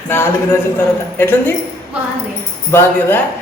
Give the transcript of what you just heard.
4 రోజుల తర్వాత ఎట్లుంది? బాగుంది. బాగుంది కదా.